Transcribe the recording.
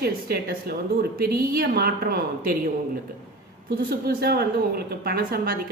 ஸ்டேட்டஸில் வந்து ஒரு பெரிய மாற்றம் தெரியும் உங்களுக்கு. புதுசு புதுசாக வந்து உங்களுக்கு பணம் சம்பாதிக்கிற.